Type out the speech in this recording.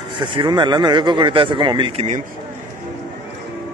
Se sirve una lana, yo creo que ahorita hace como 1500.